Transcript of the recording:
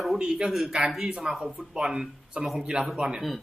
รู้ดีก็คือการที่สมาคมฟุตบอล สมาคมกีฬาฟุตบอลเนี่ย